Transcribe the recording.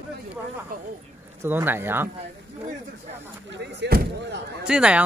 这种奶羊，这奶羊。